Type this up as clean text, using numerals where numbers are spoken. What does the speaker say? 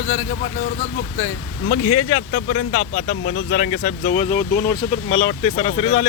जरांगे पाटलाविरोधात भुगतंय. मग हे जे आतापर्यंत आता मनोज जरांगे साहेब जवळजवळ 2 वर्ष तर मला वाटते सरासरी झाले.